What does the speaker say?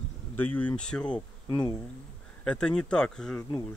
Даю им сироп. Ну, это не так, ну,